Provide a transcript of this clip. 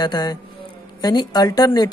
जाता है। यानी अल्टरनेटर।